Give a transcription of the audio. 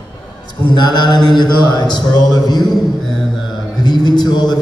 Kung naalala ninyo to, it's for all of you. And good evening to all of